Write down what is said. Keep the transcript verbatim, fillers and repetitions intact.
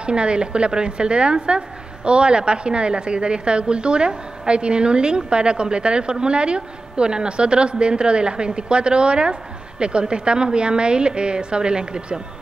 Página de la Escuela Provincial de Danzas o a la página de la Secretaría de Estado de Cultura. Ahí tienen un link para completar el formulario y bueno, nosotros dentro de las veinticuatro horas le contestamos vía mail eh, sobre la inscripción.